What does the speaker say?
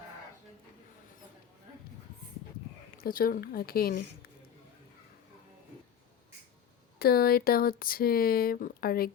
তো চলুন আর খেয়ে নিই। তো এটা হচ্ছে আরেক।